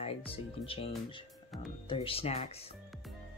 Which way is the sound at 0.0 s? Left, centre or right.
Left.